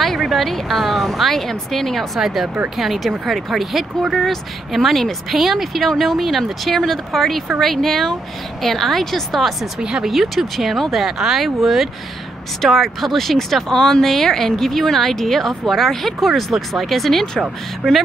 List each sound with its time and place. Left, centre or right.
0.0 s speech: centre
2.1 s speech: centre
9.8 s speech: right
10.0 s speech: centre